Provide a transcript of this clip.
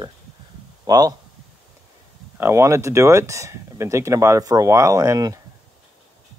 Well, I wanted to do it. I've been thinking about it for a while, and